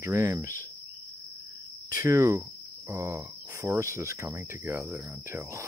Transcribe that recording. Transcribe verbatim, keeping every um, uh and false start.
Dreams. Two uh, forces coming together until.